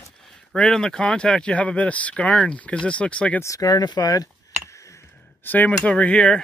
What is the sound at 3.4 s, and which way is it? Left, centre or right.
Speech, left.